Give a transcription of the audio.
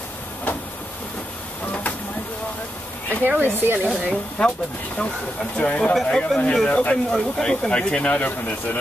I can't really see anything. Help him. Help him. I'm trying. I got my hand out. I cannot open this. I don't.